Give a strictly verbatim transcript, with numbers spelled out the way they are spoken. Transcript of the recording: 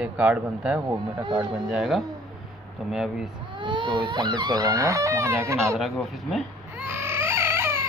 Card बनता है वो मेरा कार्ड बन जाएगा। तो मैं अभी इसको सबमिट करवाऊँगा वहाँ जाके नादरा के ऑफिस में।